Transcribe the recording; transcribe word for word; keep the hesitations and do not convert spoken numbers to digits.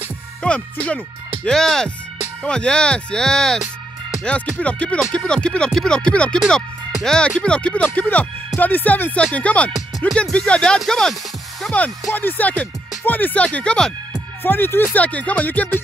Come on, sou jenou. Yes. Come on, yes, yes. Yes, keep it up, keep it up, keep it up, keep it up, keep it up, keep it up, keep it up. Yeah, keep it up, keep it up, keep it up. thirty-seven seconds, come on. You can beat your dad, come on. Come on, forty seconds, forty seconds, come on. forty-three seconds, come on, you can beat.